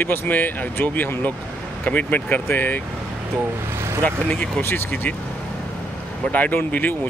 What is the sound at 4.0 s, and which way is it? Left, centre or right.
Speech, centre.